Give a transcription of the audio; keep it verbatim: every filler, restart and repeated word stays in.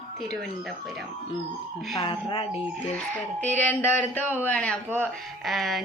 തിരുവനന്തപുരം. ഉം. പറ, ഡീറ്റെയിൽസ് പറ. തിരുവനന്തപുരത്ത് പോവുകയാണ്. അപ്പോൾ.